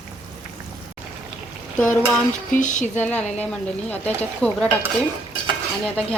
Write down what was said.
तर वांज फिश शिजायला आलेलं आहे मंडळी. आता याच्यात खोबरा टाकते आणि आता.